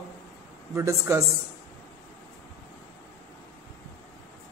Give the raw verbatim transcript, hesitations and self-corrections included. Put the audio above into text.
We discuss.